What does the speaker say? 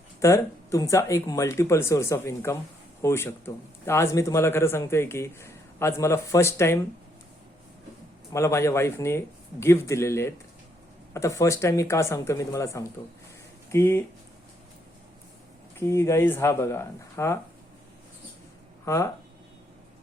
तर तुमचा एक multiple source of income होऊ शकतो. तर आज मी तुम्हाला खरं सांगतोय की आज मला फर्स्ट टाइम मला माझ्या वाईफने गिफ्ट दिलेले आहेत. आता फर्स्ट टाइम मी का सांगतो, मी तुम्हाला सांगतो की गाईज, हा बघा, हा.